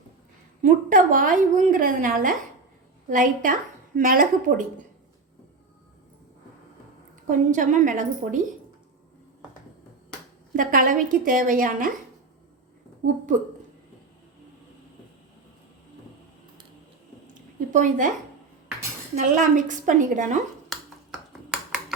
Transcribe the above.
முட்டை வாயுங்கிறதுனால லைட்டாக மிளகு பொடி, கொஞ்சமாக மிளகு பொடி, இந்த கலவைக்கு தேவையான உப்பு. இப்போ இதை நல்லா மிக்ஸ் பண்ணிக்கிடணும்.